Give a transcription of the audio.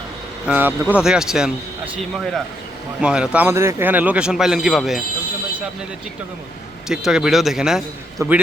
আপনি কোথা থেকে আসছেন? আসি মহেরা। মহেরা। তো আমাদের এখানে লোকেশন পাইলেন কিভাবে? লোকেশন পাইছি আপনাদের টিকটকের মধ্যে। টিকটকে ভিডিও দেখে না? তো ভিডিও।